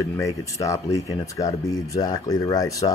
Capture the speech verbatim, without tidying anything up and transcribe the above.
Make it stop leaking. It's got to be exactly the right size.